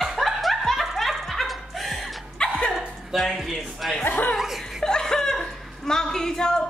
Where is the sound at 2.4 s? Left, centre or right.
Centre.